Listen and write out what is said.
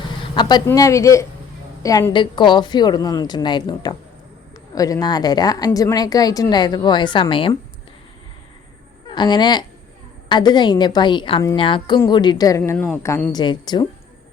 അപ്പത്തിന് അവർ 2 കോഫി കൊടുന്ന് തന്നിട്ടുണ്ടായിരുന്നു കേട്ടോ. ഒരു 4:30 5 മണിയൊക്കെ ആയിട്ടുണ്ടായിരുന്നു പോയ സമയം. അങ്ങനെ അത് കഴിഞ്ഞപ്പോൾ ഈ അമ്നാക്കും കൂടിയിട്ട് ഒരെണ്ണം നോക്കാമെന്ന് വിചാരിച്ചു.